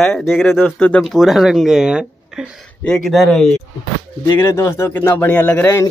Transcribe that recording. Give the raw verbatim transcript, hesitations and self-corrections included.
देख रहे हो दोस्तों एकदम पूरा रंग गए हैं। एक इधर है एक। देख रहे हो दोस्तों कितना बढ़िया लग रहा है।